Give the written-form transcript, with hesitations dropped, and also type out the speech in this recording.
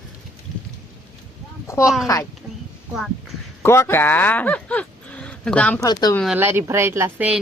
ખોખા. કોકા. જામફળ તો લારી ભરાય એટલા છે.